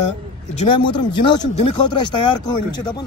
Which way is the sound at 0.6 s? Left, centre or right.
Centre.